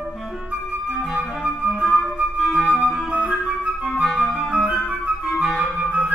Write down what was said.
(no speech)